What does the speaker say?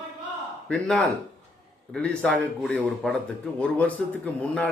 பின்னால் ரிலீஸ் ஆகக்கூடிய ஒரு படத்துக்கு ஒரு வருஷத்துக்கு முன்னால்.